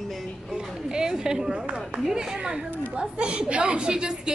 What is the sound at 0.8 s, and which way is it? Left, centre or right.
A woman's voice, centre.